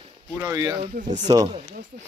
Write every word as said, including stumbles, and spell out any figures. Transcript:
Pura vida. Eso.